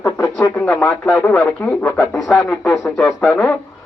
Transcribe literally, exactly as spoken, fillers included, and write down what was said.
ప్రత్యేకంగా మాట్లాడి వారికి ఒక దిశానిర్దేశం చేస్తాను.